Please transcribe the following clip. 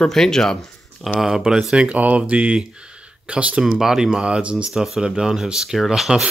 For a paint job, but I think all of the custom body mods and stuff that I've done have scared off.